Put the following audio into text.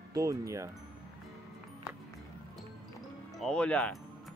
Tônia. Ó o olhar.